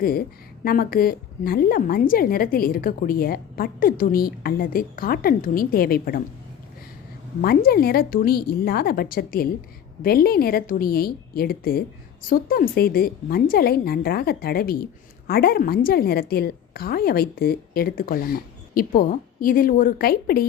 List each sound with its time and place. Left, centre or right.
0.0 s a woman's voice: left
7.4 s a woman's voice: left